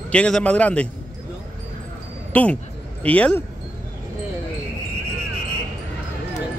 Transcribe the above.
¿Quién es el más grande? Yo. Tú. ¿Y él? El